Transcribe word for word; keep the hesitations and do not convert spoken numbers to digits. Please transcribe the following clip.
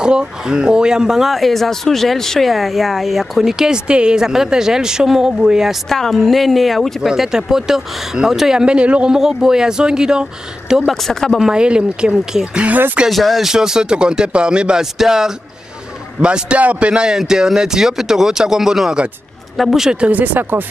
Oyambanga eza su Jael Show ya, ya, ya chroniqueuse te, eza peut-être Jael Show moko boye ya star monene awuti peut-être poto, bauti oyambe na eloko moko boye, azongi. Donc tobakisaka bamayele moke moke. Est ce que Jael Show so tocompte parmi bastar bastar mpena ya internet, yo mpe tokotya kombono wakati? La bouche autorisée, ça.